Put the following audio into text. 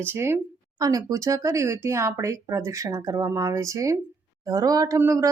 છે અને પૂજા કરી હોય ત્યાં આપણે એક પ્રદક્ષિણા કરવામાં આવે છે. ધરો આઠમનું વ્રત.